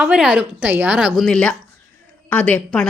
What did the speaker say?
അവരാരും തയ്യാറാകുന്നില്ല. അതെ, പണം.